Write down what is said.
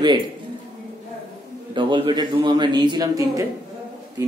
Bed, double বেডের room আমরা নিয়েছিলাম তিনটে।